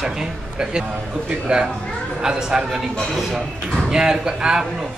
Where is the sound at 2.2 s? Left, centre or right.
Centre.